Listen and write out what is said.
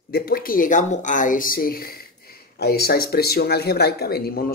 Después que llegamos a esa expresión algebraica, venimos.